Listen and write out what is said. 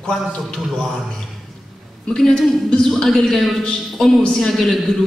Quanto tu lo ami. ምክንያቱም ብዙ አገልጋዮች ቆመው ሲያገለግሉ።